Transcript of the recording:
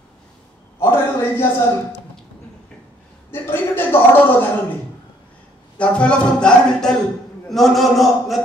Order ಏನಾದ್ರು ಇದೆಯಾ sir? They try to take the order there only. That fellow from there will tell, "No, no, no."